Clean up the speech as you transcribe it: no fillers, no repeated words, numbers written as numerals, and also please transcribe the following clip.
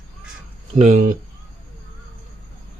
1